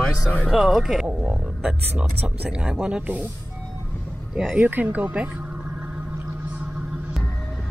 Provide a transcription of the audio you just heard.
My side. Oh, okay. Oh, that's not something I want to do. Yeah, you can go back.